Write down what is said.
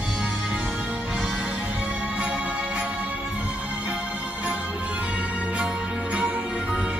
(no speech)